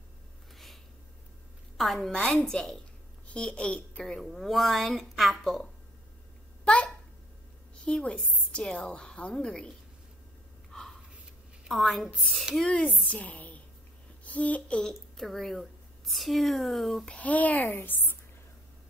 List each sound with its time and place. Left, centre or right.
1.8 s speech: centre
3.3 s speech: centre
4.0 s speech: centre
6.6 s a sound: centre
7.8 s a woman's voice: centre
10.7 s gasp: centre
11.6 s a woman's voice: centre
12.6 s a woman's voice: centre
14.8 s a woman's voice: centre
17.1 s a woman's voice: left